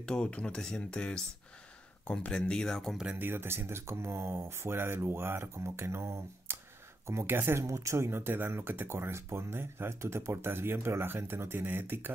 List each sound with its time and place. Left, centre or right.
0.0 s speech: centre
3.2 s speech: right
7.6 s speech: right